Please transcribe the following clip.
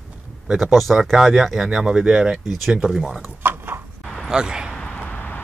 Mette a posto l'Arcadia e andiamo a vedere il centro di Monaco. Ok.